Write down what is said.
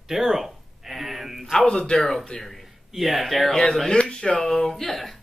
Daryl. And I was a Daryl theory. Yeah, Daryl. He has a new show. Yeah.